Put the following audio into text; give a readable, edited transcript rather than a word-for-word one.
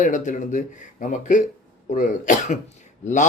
இடத்திலிருந்து நமக்கு ஒரு.